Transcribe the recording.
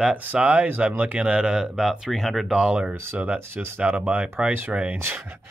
That size, I'm looking at about $300, so that's just out of my price range.